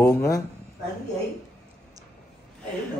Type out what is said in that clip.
Buồn á. Tại cái gì?